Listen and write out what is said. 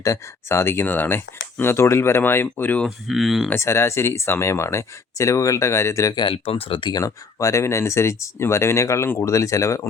സാധിക്കുന്നതാണ്. തൊഴിൽപരമായും ഒരു ശരാശരി സമയമാണ്. ചിലവുകളുടെ കാര്യത്തിലൊക്കെ അല്പം ശ്രദ്ധിക്കണം. വരവിനേക്കാളും കൂടുതൽ ചിലവ്.